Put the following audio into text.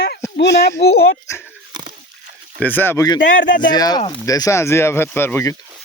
Bu ne? Bu ot Desene bugün derde deva. Desene ziyafet var bugün.